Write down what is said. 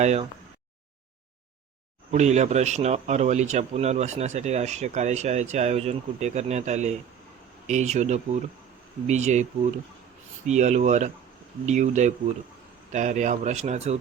पुढील प्रश्न, अरवलीच्या पुनर्वसनासाठी राष्ट्रीय कार्यशाळेचे आयोजन कुठे करण्यात आले? A Jodhpur, B Jaipur, C Alwar, D Udaipur. तर या प्रश्नाचं